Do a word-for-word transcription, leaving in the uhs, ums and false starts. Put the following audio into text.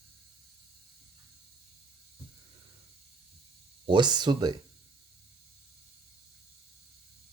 Ось сюди.